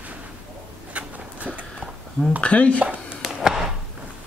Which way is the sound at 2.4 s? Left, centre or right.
Left.